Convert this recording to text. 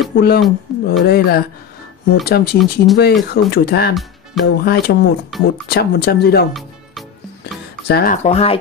Bu lông ở đây là 199V không chổi than, đầu 2 trong 1, 100% dây đồng. Giá là có.